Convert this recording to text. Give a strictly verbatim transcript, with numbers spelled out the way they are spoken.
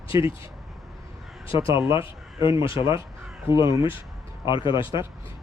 Çelik çatallar, ön maşalar kullanılmış arkadaşlar.